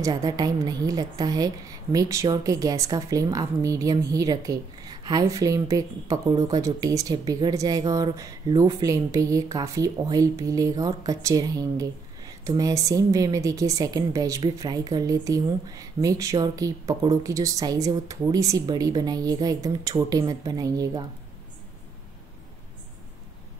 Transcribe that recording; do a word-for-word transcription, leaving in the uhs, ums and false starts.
ज़्यादा टाइम नहीं लगता है। मेक श्योर कि गैस का फ्लेम आप मीडियम ही रखें। हाई फ्लेम पे पकौड़ों का जो टेस्ट है बिगड़ जाएगा और लो फ्लेम पे ये काफ़ी ऑयल पी लेगा और कच्चे रहेंगे। तो मैं सेम वे में देखिए सेकंड बैच भी फ्राई कर लेती हूँ। मेक श्योर कि पकौड़ों की जो साइज़ है वो थोड़ी सी बड़ी बनाइएगा, एकदम छोटे मत बनाइएगा।